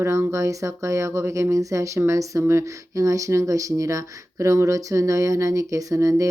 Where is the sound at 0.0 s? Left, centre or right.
Right.